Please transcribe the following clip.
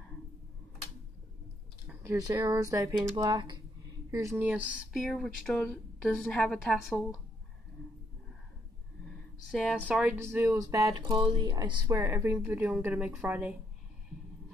Here's the arrows that I painted black. Here's Nya's spear, which doesn't have a tassel. So yeah, sorry this video was bad quality. I swear every video I'm gonna make Friday.